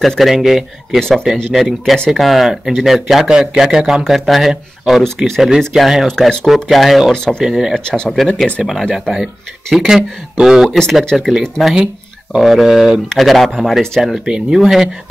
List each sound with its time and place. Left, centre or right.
0.0 s speech: centre
0.9 s speech: centre
1.2 s speech: centre
5.0 s speech: centre
5.7 s speech: centre
6.0 s speech: centre
6.4 s speech: centre
7.1 s speech: centre
7.4 s speech: centre
7.7 s speech: centre
8.6 s speech: centre
11.7 s a sound: centre
12.4 s speech: centre